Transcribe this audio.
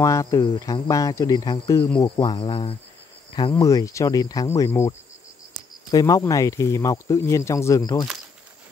Hoa từ tháng 3 cho đến tháng 4, mùa quả là tháng 10 cho đến tháng 11. Cây móc này thì mọc tự nhiên trong rừng thôi.